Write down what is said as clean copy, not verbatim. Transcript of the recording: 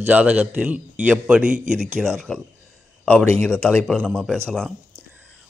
ஜாதகத்தில் எப்படி இருக்கிறார்கள் அப்படிங்கிற தலைப்பில் நம்ம பேசலாம்.